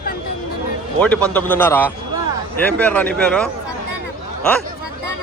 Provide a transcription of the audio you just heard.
1.19 ఏం పేరు రా నీ పేరు? ఆ?